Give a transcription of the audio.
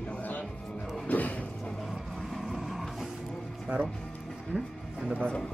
Battle? Mm-hmm. End the battle.